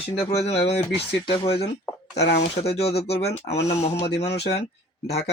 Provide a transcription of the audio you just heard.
মেশিনটা প্রয়োজন এবং এই 20 সিটটা প্রয়োজন, তারা আমার সাথে যোগাযোগ করবেন। আমার নাম মোহাম্মদ ইমান হোসেন, ঢাকা।